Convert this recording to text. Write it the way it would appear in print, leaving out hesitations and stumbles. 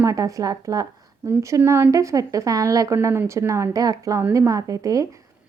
అసలు అట్లా నుంచున్నామంటే sweat, fan లేకుండా నుంచున్నామంటే అట్లా ఉంది మాకైతే.